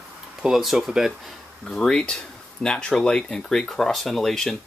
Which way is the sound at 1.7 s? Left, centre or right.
Centre.